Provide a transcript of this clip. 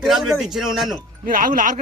ఎకరాలు పెట్టించిన నన్ను. మీరు ఆగులు.